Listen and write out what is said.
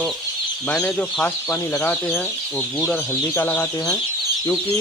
तो मैंने जो फास्ट पानी लगाते हैं वो गुड़ और हल्दी का लगाते हैं, क्योंकि।